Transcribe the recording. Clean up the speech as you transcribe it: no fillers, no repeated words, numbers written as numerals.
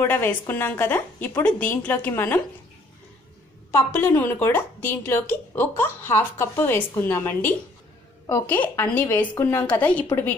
కూడా వేసుకున్నాం కదా. ఇప్పుడు దీంట్లోకి మనం పప్పుల నూనె కూడా దీంట్లోకి ఒక హాఫ్ కప్పు వేసుకుందామండి. ఓకే, అన్నీ వేసుకున్నాం కదా. ఇప్పుడు.